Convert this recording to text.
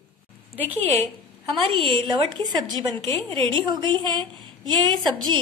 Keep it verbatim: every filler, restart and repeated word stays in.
देखिए, हमारी ये लवट की सब्जी बनके रेडी हो गई है। ये सब्जी।